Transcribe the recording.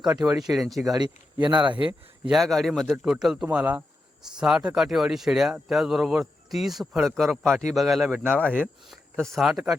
काठेवाडी शेळ्यांची गाडी येणार आहे. या गाडीमध्ये टोटल तुम्हाला 60 काठेवाडी शेळ्या, त्याचबरोबर 30 फडकर पाठी बघायला भेटणार आहे. तर 60 काठी.